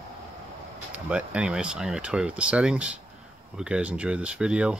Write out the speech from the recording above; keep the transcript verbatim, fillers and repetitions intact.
But anyways, I'm gonna toy with the settings. Hope you guys enjoyed this video.